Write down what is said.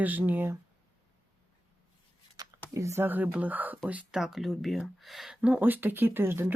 Тижні із загиблих, ось так, любі. Ну, ось такий тиждень.